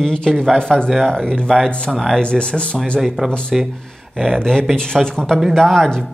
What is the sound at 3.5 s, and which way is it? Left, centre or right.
Speech, centre.